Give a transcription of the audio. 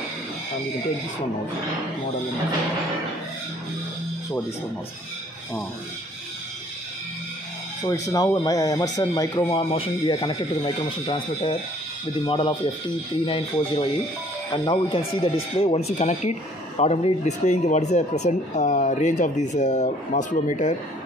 And you can take this one also, model number. So this one also. So it's now my Emerson Micromotion. We are connected to the Micromotion transmitter with the model of FT3940E. And now we can see the display. Once you connect it, automatically displaying the what is the present range of this mass flow meter.